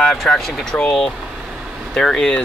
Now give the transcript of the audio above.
Traction control. There is